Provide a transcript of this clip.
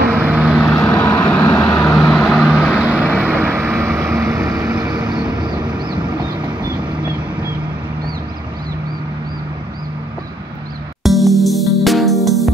(no speech)